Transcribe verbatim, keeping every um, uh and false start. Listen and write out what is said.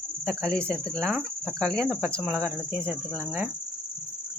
தக்காளியும் சேர்த்துக்கலாம். தக்காளி அந்த பச்சை மிளகா ரெண்டுத்தையும் சேர்த்துக்கலாங்க.